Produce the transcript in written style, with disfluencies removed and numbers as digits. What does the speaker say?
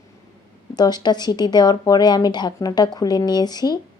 10টা সিটি দেওয়ার পরে আমি ঢাকনাটা খুলে নিয়েছি।